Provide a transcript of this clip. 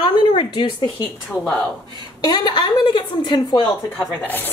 I'm going to reduce the heat to low, and I'm going to get some tin foil to cover this.